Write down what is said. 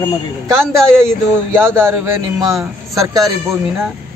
ಕಂದಾಯ ಇದು ಯಾವ್ದಾರು ನಿಮ್ಮ ಸರ್ಕಾರಿ ಭೂಮಿನ.